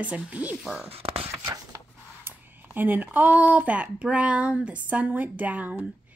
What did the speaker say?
Is a beaver. And in all that brown, the sun went down.